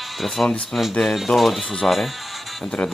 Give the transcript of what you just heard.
Telefonul dispune de două difuzoare pentru.